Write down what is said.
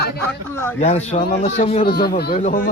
Yani şu an anlaşamıyoruz ama böyle olmaz.